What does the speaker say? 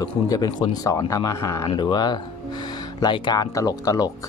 คุณจะเป็นคนสอนทำอาหารหรือว่า รายการตลกตลก